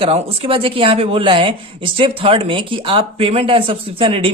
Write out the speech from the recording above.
कर रहा हूँ। उसके बाद देखिए यहाँ पे बोल रहा है स्टेप थर्ड में कि आप payment and subscription redeem.